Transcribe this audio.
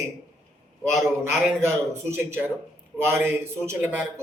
వారు నారాయణ గారు సూచించారు. వారి సూచనల మేరకు.